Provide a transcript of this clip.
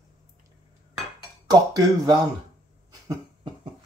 Coq au vin.